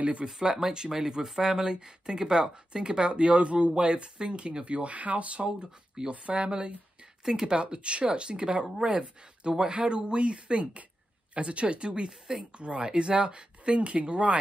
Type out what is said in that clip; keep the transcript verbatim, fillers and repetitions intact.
Live with flatmates, you may live with family. Think about, think about the overall way of thinking of your household, your family. Think about the church. Think about Rev. The way, how do we think as a church? Do we think right? Is our thinking right?